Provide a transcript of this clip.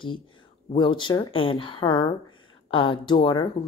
Wilcher and her daughter, who